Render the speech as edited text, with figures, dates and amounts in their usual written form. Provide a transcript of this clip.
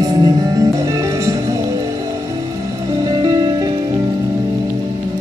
Evening.